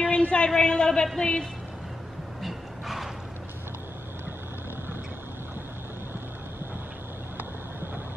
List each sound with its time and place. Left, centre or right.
0.0 s a sound: left
0.6 s a man's voice: left
2.4 s vehicle: centre